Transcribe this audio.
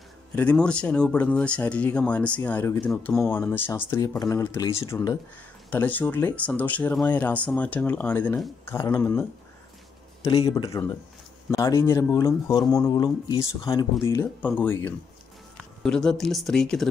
രതിമൂർച്ച അനുഭവപ്പെടുന്നത് ശാരീരിക മാനസിക ആരോഗ്യത്തിന് ഉത്തമമാണെന്ന് ശാസ്ത്രീയ പഠനങ്ങൾ തെളിയിച്ചിട്ടുണ്ട്. തലച്ചോറിലെ സന്തോഷകരമായ രാസമാറ്റങ്ങൾ ആണിതിന് കാരണമെന്ന് തെളിയിക്കപ്പെട്ടിട്ടുണ്ട്. നാഡീഞരമ്പുകളും ഹോർമോണുകളും ഈ സുഖാനുഭൂതിയിൽ പങ്കുവഹിക്കുന്നു. ദുരിതത്തിൽ സ്ത്രീക്ക്.